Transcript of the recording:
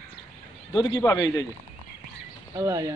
ددھ کی بھا ویچدے جے؟ اللہ۔